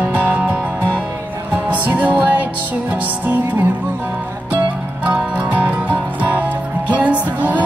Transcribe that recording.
You see the white church steeple against the blue.